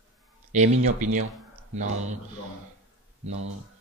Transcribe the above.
É a minha opinião. Não.